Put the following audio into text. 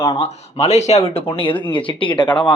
காணோம். மலேசியா வீட்டு பொண்ணு எதுக்கு இங்கே சிட்டி கிட்ட கடன்?